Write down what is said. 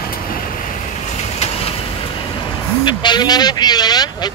Ga je maar ook hier, hè?